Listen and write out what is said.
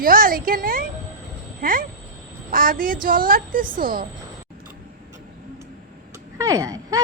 জল এখানে, হ্যাঁ, পা দিয়ে জল লাগতেছো। হায় হায়।